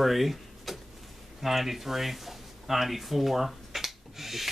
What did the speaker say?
3. 93, 94.